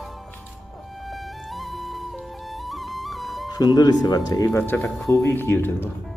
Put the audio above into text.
সুন্দর হয়েছে বাচ্চা, এই বাচ্চাটা খুবই কিউট।